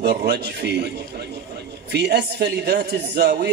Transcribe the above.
بالرجف. في أسفل ذات الزاوية.